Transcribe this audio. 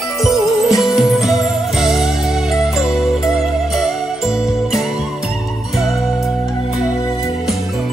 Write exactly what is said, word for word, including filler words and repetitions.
(no speech)